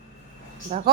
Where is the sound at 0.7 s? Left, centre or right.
Right.